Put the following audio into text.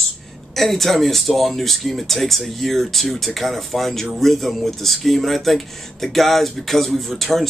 Anytime you install a new scheme, it takes a year or two to kind of find your rhythm with the scheme. And I think the guys, because we've returned